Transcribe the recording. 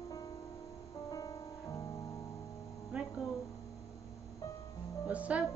Michael. What's up,